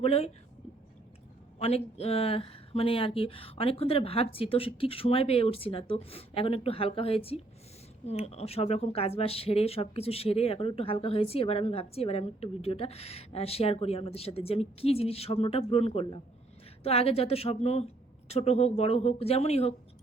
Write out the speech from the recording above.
বলে অনেক মানে আর কি অনেকক্ষণ ধরে ভাবছি, তো ঠিক সময় পেয়ে উঠছি না। তো এখন একটু হালকা হয়েছি, সব রকম কাজ বাজ সেরে সব কিছু সেরে এখন একটু হালকা হয়েছি। এবার আমি ভাবছি এবার আমি একটু ভিডিওটা শেয়ার করি আপনাদের সাথে যে আমি কী জিনিস স্বপ্নটা পূরণ করলাম। তো আগে যত স্বপ্ন ছোট হোক বড় হোক যেমনই হোক।